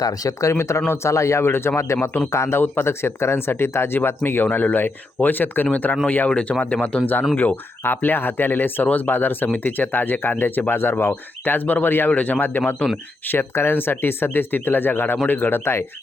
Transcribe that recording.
तर शेतकरी मित्रांनो, चला या व्हिडिओच्या माध्यमातून कांदा उत्पादक शेतकऱ्यांसाठी ताजी बातमी घेऊन आलेलो आहे. होय शेतकरी मित्रांनो, या व्हिडिओच्या माध्यमातून जाणून घेऊ आपल्या हाती आलेले सर्वच बाजार समितीचे ताजे कांद्याचे बाजारभाव. त्याचबरोबर या व्हिडिओच्या माध्यमातून शेतकऱ्यांसाठी सद्यस्थितीला ज्या घडामोडी घडत आहे.